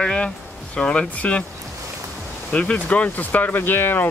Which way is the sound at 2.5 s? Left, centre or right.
Left.